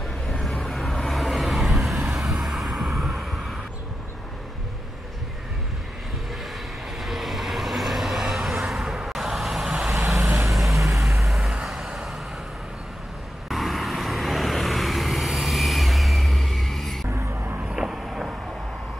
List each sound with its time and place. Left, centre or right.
0.3 s vehicle: centre
7.0 s vehicle: centre
10.7 s vehicle: right
11.2 s vehicle: centre
13.5 s vehicle: centre
17.1 s a sound: right
17.7 s vehicle: centre